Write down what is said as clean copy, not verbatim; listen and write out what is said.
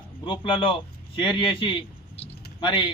గ్రూప్లలో షేర్ చేసి మరి.